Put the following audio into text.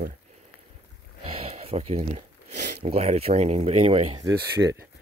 Fucking, I'm glad it's raining. But anyway, this shit.